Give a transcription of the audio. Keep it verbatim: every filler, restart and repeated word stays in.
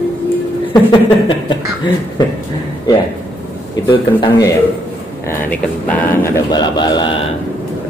Ya, itu kentangnya ya. Nah, ini kentang, ada bala-bala.